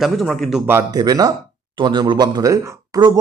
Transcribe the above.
তোমরা কিন্তু বাদ দেবে না। তোমাদের বলবো আমি তোমাদের।